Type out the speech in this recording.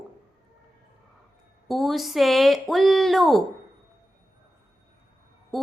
ऊ से उल्लू।